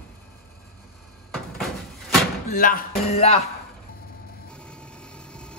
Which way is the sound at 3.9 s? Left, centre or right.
Left.